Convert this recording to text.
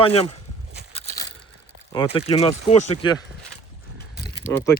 Отакі у нас кошики. Отакі.